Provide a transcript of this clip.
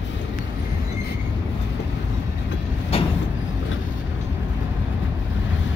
(no speech)